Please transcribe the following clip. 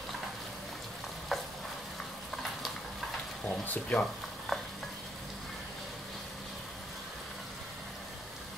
หอมสุดยอด